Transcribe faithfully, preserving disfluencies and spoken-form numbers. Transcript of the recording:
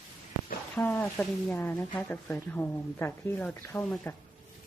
ค่ะสริญญานะคะจากเฟิร์สโฮมจากที่เราเข้ามาจาก